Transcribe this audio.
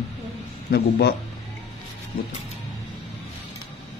Naguba. Buta.